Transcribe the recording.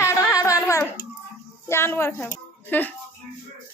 ହାଡୁ, ହାଡୁ, ଆନୁ, ଯା, ଆନୁ, ଖାଇବ।